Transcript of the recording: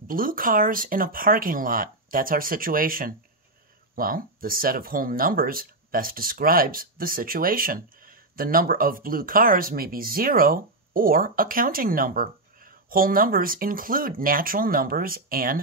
Blue cars in a parking lot. That's our situation. Well, the set of whole numbers best describes the situation. The number of blue cars may be 0 or a counting number. Whole numbers include natural numbers and